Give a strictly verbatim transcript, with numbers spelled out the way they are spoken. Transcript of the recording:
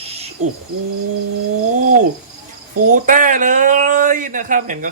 โอ้โห ฟูแต้เลยนะครับ เห็นก็